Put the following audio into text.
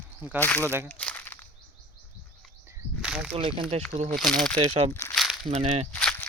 গাছগুলো দেখেন, গাছগুলো এখান থেকে শুরু হতে না হতে সব মানে।